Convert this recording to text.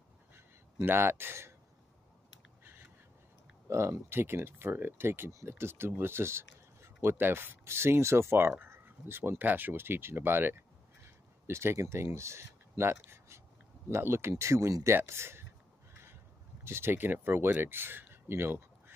Not taking it for, taking, this is what I've seen so far. This one pastor was teaching about it, is taking things, not looking too in depth, just taking it for what it's, you know.